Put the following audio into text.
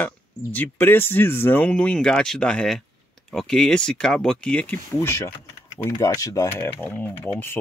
De precisão no engate da ré, ok? Esse cabo aqui é que puxa o engate da ré. Vamos.